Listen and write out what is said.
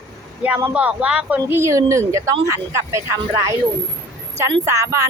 อย่ามาบอกว่าคนที่ยืนหนึ่งจะต้องหันกลับไปทำร้ายลุง ฉันสาบาน